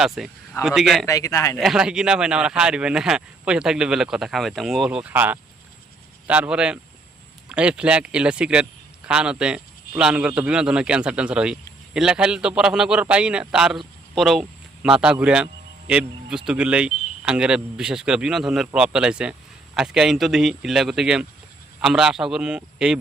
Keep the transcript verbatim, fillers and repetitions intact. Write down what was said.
আছে। গতিকে একটাই কিনা হয় না। এৰাই কিনা পাই না, আমরা খাওয়ারি পাই না। পয়সা থাকলে বেলেগ কথা, খাবাইতাম, ও অল্প খা। তারপরে এই ফ্ল্যাগ এলা সিগারেট খাওয়ানোতে প্লান করে তো বিভিন্ন ধরনের ক্যান্সার ট্যান্সার হয়। এগুলা খাইলে তো পড়াশোনা করার পাই না, তারপরেও মাথা ঘুরে। এই বস্তুগুলোই আঙ্গেরে বিশেষ করে বিভিন্ন ধরনের প্রভাব ফেলাইছে। আজকে ইন্তু দেখি ইল্লা। গতিকে আমরা আশা করবো এই।